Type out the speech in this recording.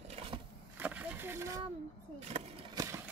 Look at Mom.